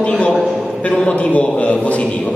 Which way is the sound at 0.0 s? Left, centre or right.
Left.